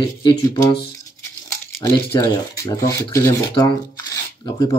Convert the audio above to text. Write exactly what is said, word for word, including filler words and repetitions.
Et tu ponces à l'extérieur, d'accord? C'est très important. La préparation.